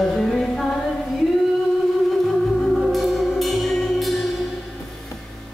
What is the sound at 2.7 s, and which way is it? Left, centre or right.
Music, centre.